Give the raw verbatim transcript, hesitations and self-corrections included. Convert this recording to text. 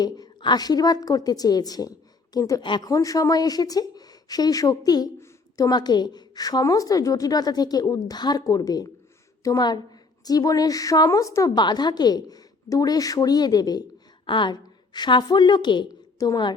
আশীর্বাদ করতে চেয়েছে, কিন্তু এখন সময় এসেছে সেই শক্তি তোমাকে সমস্ত জটিলতা থেকে উদ্ধার করবে, তোমার জীবনের সমস্ত বাধাকে দূরে সরিয়ে দেবে আর সাফল্যকে তোমার।